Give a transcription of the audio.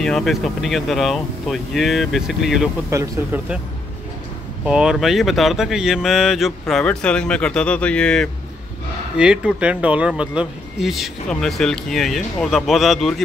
यहाँ पे इस कंपनी के अंदर आया हूँ तो ये बेसिकली ये लोग खुद पैलेट सेल करते हैं। और मैं ये बता रहा था कि ये मैं जो प्राइवेट सेलिंग में करता था तो ये $8 to $10 मतलब ईच हमने सेल किए हैं ये, और बहुत ज़्यादा दूर की।